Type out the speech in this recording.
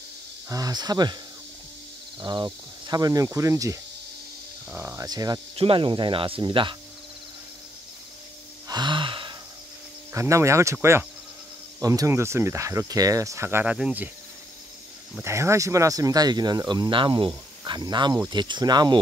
사벌면 구름지, 제가 주말 농장에 나왔습니다. 감나무 약을 쳤고요. 엄청 덥습니다. 이렇게 사과라든지 뭐 다양하게 심어놨습니다. 여기는 엄나무, 감나무, 대추나무.